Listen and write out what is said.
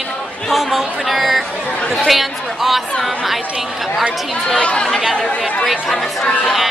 Home opener, the fans were awesome. I think our team's really coming together. We had great chemistry.